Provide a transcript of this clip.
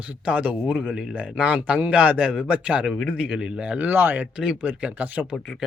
சுத்தாத ஊர்கள் இல்லை, நான் தங்காத விபச்சார விடுதிகள் இல்லை, எல்லா இடத்துலையும் போயிருக்கேன், கஷ்டப்பட்டிருக்கேன்.